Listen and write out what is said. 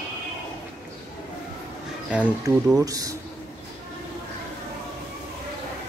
and two doors.